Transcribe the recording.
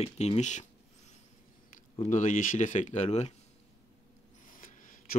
Efektiymiş. Bunda da yeşil efektler var. Çok